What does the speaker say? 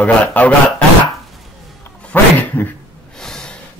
Oh god, oh god, ah! Frig!